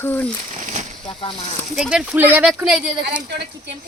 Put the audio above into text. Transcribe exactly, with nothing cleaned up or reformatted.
দেখবেন ফুলে যাবে এক্ষুনি। এই যে দেখুন।